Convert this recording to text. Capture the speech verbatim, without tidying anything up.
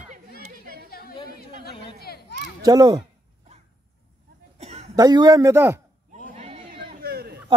चलो। 다 유에 메다।